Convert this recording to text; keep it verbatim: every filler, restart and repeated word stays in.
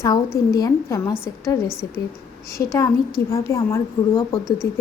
South Indian famous একটা recipe, সেটা আমি কিভাবে আমার ঘরোয়া পদ্ধতিতে।